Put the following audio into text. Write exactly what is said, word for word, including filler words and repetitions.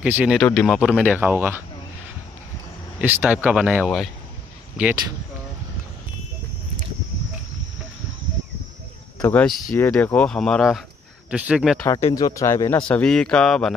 किसी ने तो दीमापुर में देखा होगा, इस टाइप का बनाया हुआ है गेट। तो गाइस ये देखो हमारा डिस्ट्रिक्ट में थर्टीन जो ट्राइब है ना, सभी का बना।